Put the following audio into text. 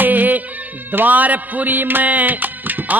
द्वारपुरी में।